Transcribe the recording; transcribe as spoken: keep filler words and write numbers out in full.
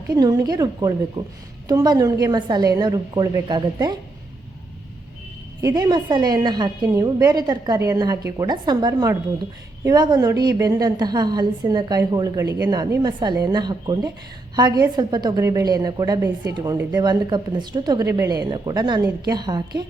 ನುಣ್ಣಗೆ ರುಬ್ಕೊಳ್ಬೇಕು. ತುಂಬ ನುಣ್ಣಗೆ ಮಸಾಲೆಯನ್ನು ರುಬ್ಕೊಳ್ಬೇಕಾಗತ್ತೆ. ಇದೇ ಮಸಾಲೆಯನ್ನು ಹಾಕಿ ನೀವು ಬೇರೆ ತರಕಾರಿಯನ್ನು ಹಾಕಿ ಕೂಡ ಸಾಂಬಾರು ಮಾಡ್ಬೋದು. ಇವಾಗ ನೋಡಿ, ಈ ಬೆಂದಂತಹ ಹಲಸಿನಕಾಯಿ ಹೋಳುಗಳಿಗೆ ನಾನು ಈ ಮಸಾಲೆಯನ್ನು ಹಾಕ್ಕೊಂಡೆ. ಹಾಗೆಯೇ ಸ್ವಲ್ಪ ತೊಗರಿಬೇಳೆಯನ್ನು ಕೂಡ ಬೇಯಿಸಿಟ್ಕೊಂಡಿದ್ದೆ. ಒಂದು ಕಪ್ನಷ್ಟು ತೊಗರಿಬೇಳೆಯನ್ನು ಕೂಡ ನಾನು ಇದಕ್ಕೆ ಹಾಕಿ.